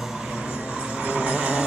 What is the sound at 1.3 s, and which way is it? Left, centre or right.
Vehicle, right.